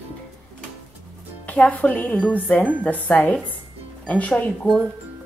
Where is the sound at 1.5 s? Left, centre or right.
Left.